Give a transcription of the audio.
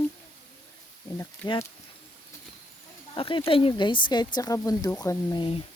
Inakyat. Nakita nyo guys, kahit sa kabundukan may